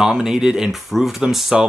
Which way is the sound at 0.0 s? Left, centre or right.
Centre.